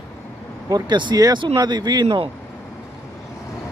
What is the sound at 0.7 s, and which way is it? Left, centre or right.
Speech, right.